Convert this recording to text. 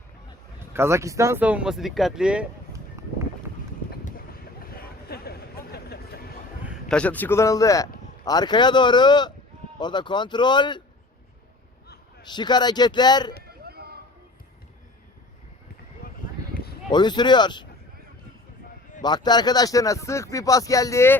Kazakistan savunması dikkatli. Taş atışı kullanıldı. Arkaya doğru. Orada kontrol. Şık hareketler. Oyun sürüyor. Baktı arkadaşlarına, sık bir pas geldi.